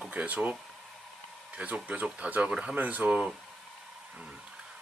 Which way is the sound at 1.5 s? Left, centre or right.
Right.